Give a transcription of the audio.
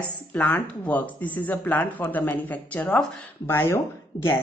Plant works. This is a plant for the manufacture of biogas.